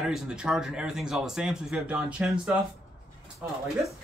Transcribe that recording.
Batteries and the charger and everything's all the same. So if you have Donchenn stuff like this,